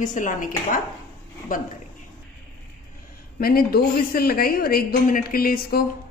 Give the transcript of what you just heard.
Whistle आने के बाद बंद करेंगे। मैंने 2 विसल लगाई और 1-2 मिनट के लिए इसको